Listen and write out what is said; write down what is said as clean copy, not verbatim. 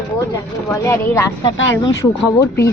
যাকে বলে। আর এই রাস্তাটা একদম সুখবর পিচ।